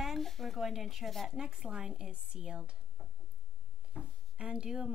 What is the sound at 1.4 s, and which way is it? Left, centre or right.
A woman's voice, centre.